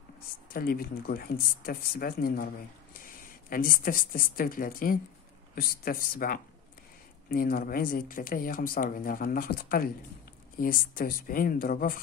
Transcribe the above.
6 اللي بغيت نقول، حيت 6 في 7 42، عندي 6 في 6 36، و6 في 7 42 زائد 3 هي 45. غناخد قل، هي 76 مضروبة في.